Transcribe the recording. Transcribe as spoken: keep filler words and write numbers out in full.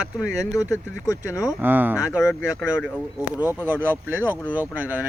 మొత్తం ఎందుకు తిరిగి ఆ. నాకు ఎక్కడ ఒక రూపాయి కూడా అప్పు లేదు, ఒక రూపాయి నాకు.